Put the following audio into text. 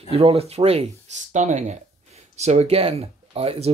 You roll a 3, stunning it. So again, it's a